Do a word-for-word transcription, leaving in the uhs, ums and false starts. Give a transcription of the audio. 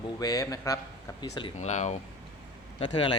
Blue Wave นะครับ กับพี่สลิดของเรา แล้วเธออะไร